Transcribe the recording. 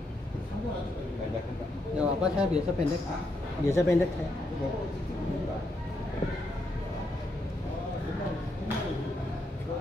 Pendek. Ya apa, saya biasa pendek. Biasa pendek saya.